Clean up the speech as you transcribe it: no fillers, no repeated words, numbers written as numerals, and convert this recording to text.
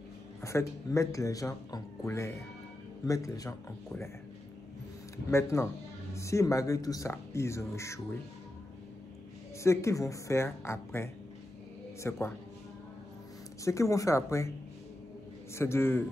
En fait, mettre les gens en colère. Mettre les gens en colère. Maintenant, si malgré tout ça, ils ont échoué, ce qu'ils vont faire après, c'est quoi? Ce qu'ils vont faire après, c'est de